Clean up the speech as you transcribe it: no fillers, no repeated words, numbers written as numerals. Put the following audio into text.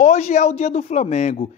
Hoje é o dia do Flamengo.